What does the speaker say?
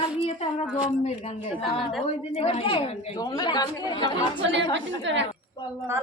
বিয়েতে আমরা জন্মের গান গাইছি। ওই দিনে। জন্মের গান।